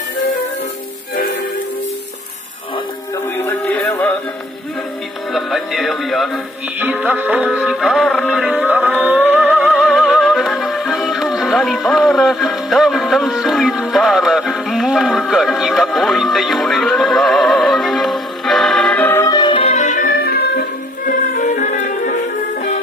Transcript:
Как-то было дело, выпить захотел я и зашел в шикарный ресторан. Вижу в зале бара, там танцует пара, Мурка и какой-то юный франц.